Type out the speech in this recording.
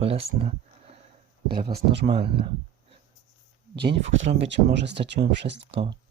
Bolesny, dla was normalny. Dzień, w którym być może straciłem wszystko.